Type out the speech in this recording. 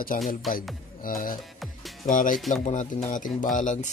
Channel 5. Ra-right lang po natin ang ating balance.